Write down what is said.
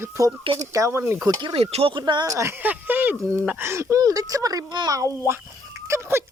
ผมเก่งแกวันนี้ขวดกิริตโชว์คุณนะ นะได้ใช่ไหมมาวะก็ไม่